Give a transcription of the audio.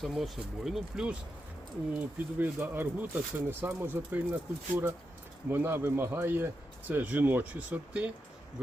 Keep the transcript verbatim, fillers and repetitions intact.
Само собою. Ну, плюс у підвида аргута це не самозапильна культура, вона вимагає, це жіночі сорти.